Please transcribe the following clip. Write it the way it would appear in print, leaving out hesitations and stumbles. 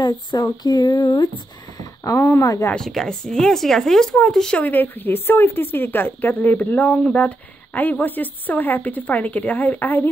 That's so cute. Oh my gosh, you guys. Yes, you guys, I just wanted to show you very quickly. So if this video got a little bit long, but I was just so happy to finally get it. I have been